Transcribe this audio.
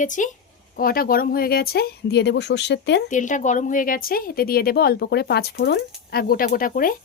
দিয়েছি, কড়াটা গরম হয়ে গেছে, দিয়ে দেবো সর্ষের তেল। তেলটা গরম হয়ে গেছে, এতে দিয়ে দেবো অল্প করে 5 ফোড়ন আর গোটা গোটা করে।